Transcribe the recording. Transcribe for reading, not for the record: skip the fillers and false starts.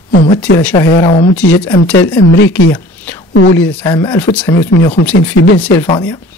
ممثلة شهيرة ومنتجة أمثال أمريكية، ولدت عام 1958 في بنسلفانيا.